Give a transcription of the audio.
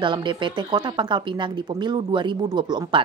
Dalam DPT Kota Pangkal Pinang di Pemilu 2024.